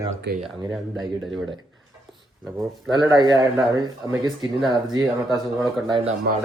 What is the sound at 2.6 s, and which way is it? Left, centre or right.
Speech, centre.